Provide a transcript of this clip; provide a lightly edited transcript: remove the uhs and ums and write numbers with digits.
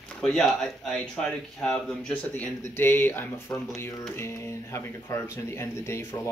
But yeah, I try to have them just at the end of the day. I'm a firm believer in having your carbs in the end of the day for a